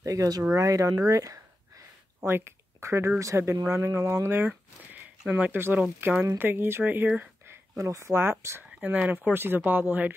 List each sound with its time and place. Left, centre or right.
0.0 s speech: right
2.1 s a sound: right
3.2 s speech: right
5.3 s speech: right
7.4 s speech: right